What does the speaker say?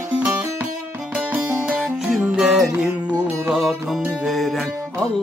Cümlenin muradın veren.